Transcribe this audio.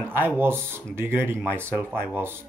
I was degrading myself. I was